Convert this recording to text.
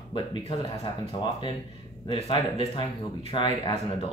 But because it has happened so often, they decide that this time he will be tried as an adult.